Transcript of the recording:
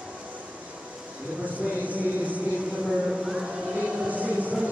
The first place is game number 8.